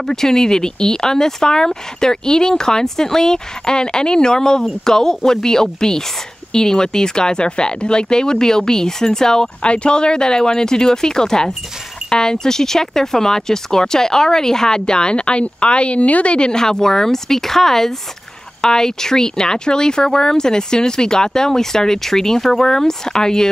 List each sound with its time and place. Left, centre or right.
0.0 s speech: centre
9.6 s speech: left